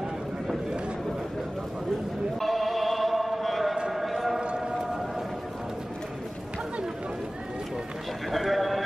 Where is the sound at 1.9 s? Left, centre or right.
Centre.